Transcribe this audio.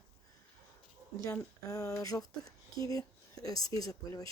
Для жовтих ківі свій запилювач.